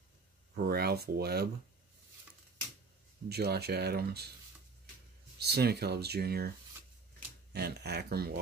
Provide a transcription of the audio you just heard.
Ralph Webb, Josh Adams, Simmie Cobbs Jr., and Akrum.